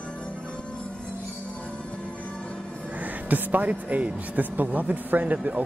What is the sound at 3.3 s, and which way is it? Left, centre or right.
Speech, right.